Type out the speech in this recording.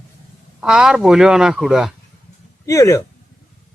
আর বলিও না খুড়া। কি হলো?